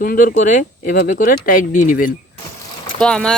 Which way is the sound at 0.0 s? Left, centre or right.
Left.